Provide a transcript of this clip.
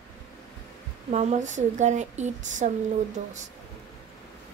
Mama's gonna eat some noodles.